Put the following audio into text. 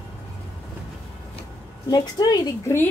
Next ఇది green.